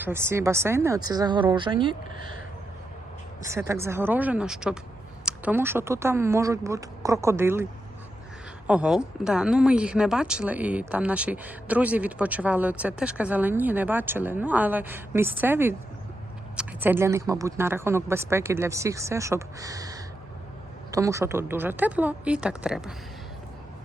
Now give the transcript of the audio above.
Що всі басейни оці загорожені. Все так загорожено, щоб. Тому що тут там можуть бути крокодили. Ого, да. Ну ми їх не бачили, і там наші друзі відпочивали. Це теж казали, ні, не бачили. Ну, але місцеві, це для них, мабуть, на рахунок безпеки для всіх все, щоб. Тому що тут дуже тепло і так треба.